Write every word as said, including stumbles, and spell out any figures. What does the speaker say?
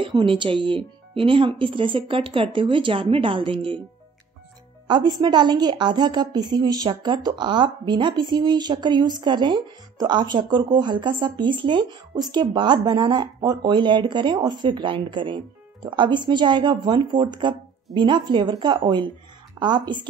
होने चाहिए। इन्हें हम इस तरह से कट करते हुए जार में डाल देंगे। अब इसमें डालेंगे आधा कप पिसी हुई शक्कर। तो आप बिना पिसी हुई शक्कर यूज़ कर रहे हैं तो आप शक्कर को हल्का सा पीस लें, उसके बाद बनाना और ऑयल ऐड करें और फिर ग्राइंड करें। तो अब इसमें जाएगा one fourth cup बिना फ्लेवर का ऑयल। आप इसके